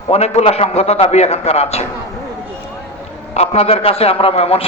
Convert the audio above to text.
অনেকগুলো সঙ্গত দাবি এখানকার আছে। আপনাদের কাছে আমরা ময়মনসিংহ।